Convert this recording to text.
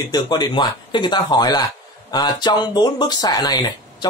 Điện tường qua điện ngoài. Thế người ta hỏi là trong bốn bức xạ này này, trong.